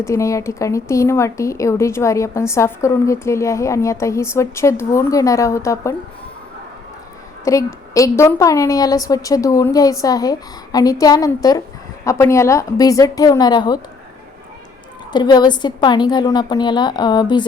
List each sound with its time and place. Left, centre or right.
0.0 s speech: centre
7.4 s speech: centre
15.1 s speech: centre